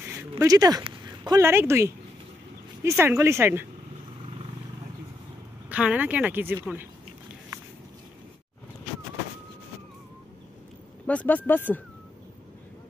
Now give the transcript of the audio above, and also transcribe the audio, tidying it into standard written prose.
बलजीत खोल ला रे एक दुई इस साइड को इस साइड खाना ना कहना की जीव खाने। बस बस बस।